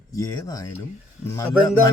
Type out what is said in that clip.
ഏതായാലും നല്ല.